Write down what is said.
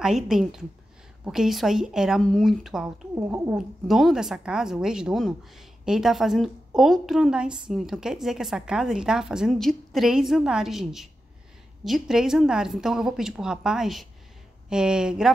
Aí dentro. Porque isso aí era muito alto. O dono dessa casa, o ex-dono, ele tá fazendo outro andar em cima. Então, quer dizer que essa casa ele tava fazendo de 3 andares, gente. De 3 andares. Então, eu vou pedir pro rapaz gravar.